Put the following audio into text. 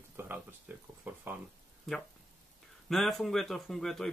To hrát prostě jako for fun. Jo. Ne, funguje to i.